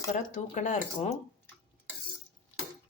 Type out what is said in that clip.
சூப்பராக தூக்கலாக இருக்கும்.